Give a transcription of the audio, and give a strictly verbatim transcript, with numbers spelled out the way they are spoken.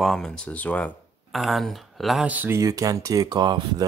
Performance as well. And lastly, you can take off the